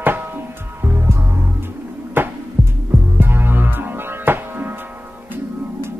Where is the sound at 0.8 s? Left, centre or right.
Right.